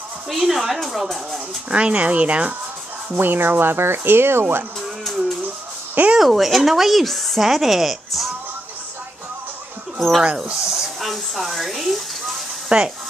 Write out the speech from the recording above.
Well, you know, I don't roll that way. I know you don't. Wiener lover. Ew. Mm-hmm. Ew, and the way you said it. Gross. I'm sorry. But